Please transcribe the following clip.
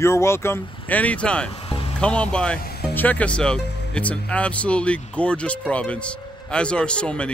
You're welcome anytime. Come on by, check us out. It's an absolutely gorgeous province, as are so many.